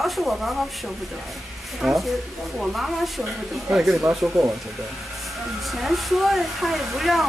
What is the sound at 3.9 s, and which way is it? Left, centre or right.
Speech, centre.